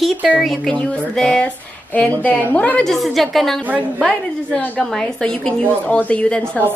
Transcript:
Heater, you can use this. And then, mura ra jud sa kanang murag bay ra jud sa gamay, so you can use all the utensils.